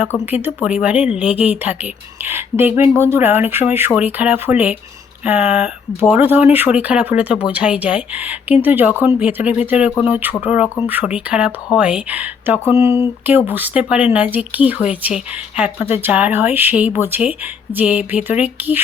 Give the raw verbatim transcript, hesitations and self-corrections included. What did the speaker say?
রকম কিন্তু পরিবারে লেগেই থাকে। দেখবেন বন্ধুরা, অনেক সময় শরীর খারাপ হলে, বড় ধরনের শরীর খারাপ হলে তো বোঝাই যায়, কিন্তু যখন ভেতরে ভেতরে কোনো ছোটো রকম শরীর খারাপ হয় তখন কেউ বুঝতে পারে না যে কী হয়েছে। একমাত্র যার হয় সেই বোঝে যে ভেতরে কী।